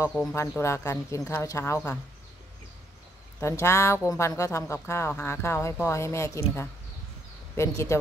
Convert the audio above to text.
โคมพันตุลากันกินข้าวเช้าค่ะ ตอนเช้าโคมพันก็ทำกับข้าวหาข้าวให้พ่อให้แม่กินค่ะ เป็นกิจ